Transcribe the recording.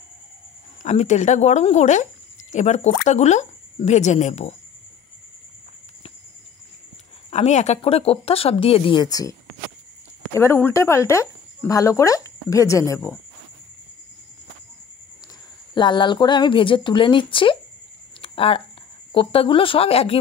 আমি তেলটা গরম করে এবার কোপ্তাগুলো ভেজে নেব। আমি এক এক করে কোপ্তা সব দিয়ে দিয়েছি। এবারে উল্টে পাল্টে ভালো করে ভেজে নেব। লাল লাল করে আমি ভেজে তুলে নিচ্ছি। আর কোপ্তাগুলো সব একই।